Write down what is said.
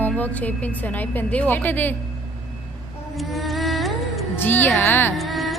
Homework చేయించాను, అయిపోయింది. ఒకటిది జియా.